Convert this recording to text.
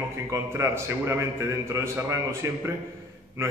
Que encontrar seguramente dentro de ese rango siempre.